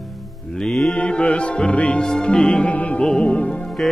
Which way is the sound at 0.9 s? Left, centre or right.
Left.